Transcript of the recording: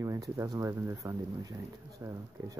Anyway, in 2011, the funding was yanked. So, in case.